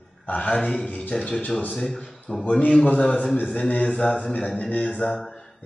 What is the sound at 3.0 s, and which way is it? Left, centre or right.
Speech, left.